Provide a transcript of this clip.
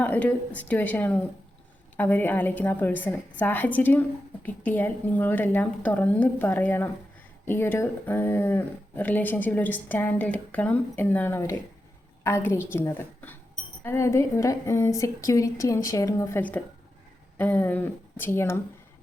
ഒരു സിറ്റുവേഷനാണ് അവർ ആലോചിക്കുന്ന. ആ പേഴ്സണ് സാഹചര്യം കിട്ടിയാൽ നിങ്ങളോടെല്ലാം തുറന്ന് പറയണം, ഈ ഒരു റിലേഷൻഷിപ്പിലൊരു സ്റ്റാൻഡ് എടുക്കണം എന്നാണ് അവർ ആഗ്രഹിക്കുന്നത്. അതായത് ഇവിടെ security and sharing of wealth ചെയ്യണം.